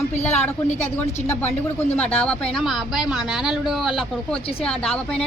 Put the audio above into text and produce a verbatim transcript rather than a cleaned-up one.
పిల్లలు ఆడుకునేకి అదిగోండి చిన్న బండి కూడా ఉంది మా డాబా పైన. మా అబ్బాయి, మా మేనల్లుడు వాళ్ళ కొడుకు వచ్చేసి ఆ డాబా పైన.